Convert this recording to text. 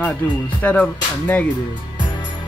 I do instead of a negative?